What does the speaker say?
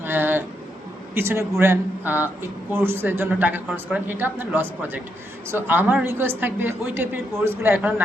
পিছনে ঘুরেন, ওই কোর্সের জন্য টাকা খরচ করেন, এটা আপনার loss project. So আমার রিকোয়েস্ট থাকবে, ওই টাইপের কোর্সগুলো এখন।